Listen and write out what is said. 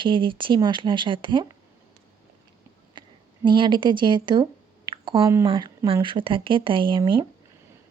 দিচ্ছি মশলার সাথে। নিহারিতে যেহেতু কম মাংস থাকে, তাই আমি